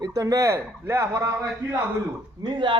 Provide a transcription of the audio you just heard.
ইতনে লেখাপড়া করে কি লাভ হইল নিজে।